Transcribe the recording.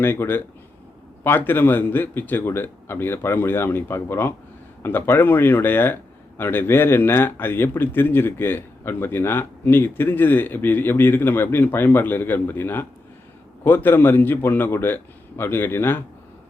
கொடு, பாத்திரம் இருந்து பிச்சை கொடு அப்படிங்கிற பழமொழி தான் நம்ம இன்றைக்கி பார்க்க போகிறோம். அந்த பழமொழியினுடைய அதனுடைய வேர் என்ன, அது எப்படி தெரிஞ்சிருக்கு அப்படின்னு பார்த்தீங்கன்னா, இன்றைக்கி தெரிஞ்சது எப்படி எப்படி இருக்குது, நம்ம எப்படி பயன்பாட்டில் இருக்குது அப்படின்னு பார்த்தீங்கன்னா, கோத்திரம் அறிஞ்சு பொண்ணை கொடு அப்படின்னு கேட்டிங்கன்னா,